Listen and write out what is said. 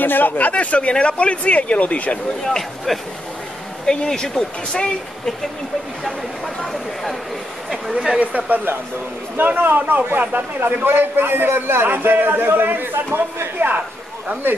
Adesso viene la polizia e glielo dice a lui. E gli dici tu chi sei e che mi impedisci a me di parlare e di stare qui. Mi sembra che sta parlando comunque. No, no, no, guarda, a me la violenza, Se vuole impedire di parlare, a me la violenza non mi piace. A me.